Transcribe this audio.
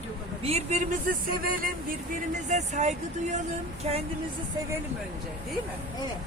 Birbirimizi sevelim, birbirimize saygı duyalım, kendimizi sevelim önce, değil mi? Evet.